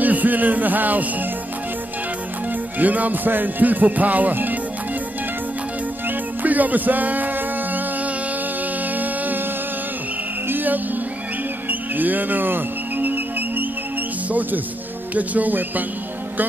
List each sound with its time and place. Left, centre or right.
0.0 s speech: right
2.8 s music: right
6.0 s music: right
8.9 s music: right
10.5 s music: right
12.0 s music: right
15.1 s music: right